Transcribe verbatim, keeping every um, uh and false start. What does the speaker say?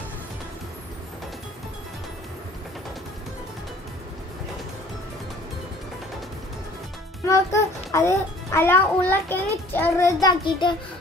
നമുക്ക് അത് അല്ല ഉരുളക്കിഴങ്ങ് ചെറുതാക്കിയിട്ട്.